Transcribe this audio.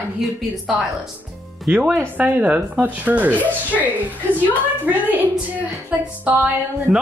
And he would be the stylist. You always say that, it's not true. It is true, because you're like really into like style and